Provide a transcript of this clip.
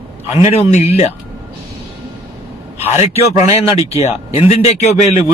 അങ്ങനെ ഒന്നില്ല. ആരൊക്കെയോ പ്രണയം നടിക്കുക, എന്തിന്റെയൊക്കെയോ പേരിൽ.